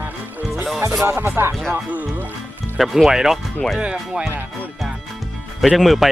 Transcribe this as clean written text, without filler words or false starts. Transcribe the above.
ถ้าเป็นธรรมศาสตร์เนาะ แบบห่วยเนาะห่วย เออ ห่วยนะ โอ้ย การ เฮ้ย จักมื้อไป